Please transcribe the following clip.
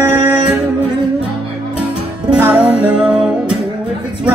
I don't know if it's right.